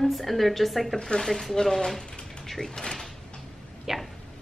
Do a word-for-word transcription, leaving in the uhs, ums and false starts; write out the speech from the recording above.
And they're just like the perfect little treat. Yeah.